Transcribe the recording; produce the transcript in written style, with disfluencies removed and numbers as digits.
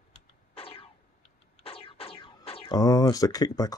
Ah, it's the kickback.